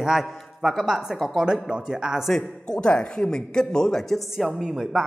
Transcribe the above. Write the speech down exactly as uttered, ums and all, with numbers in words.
Hai và các bạn sẽ có codec đó chính là a xê. Cụ thể khi mình kết nối với chiếc Xiaomi mười ba.